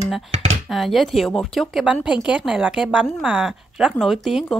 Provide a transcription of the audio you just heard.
Giới thiệu một chút cái bánh pancake này là cái bánh mà rất nổi tiếng của.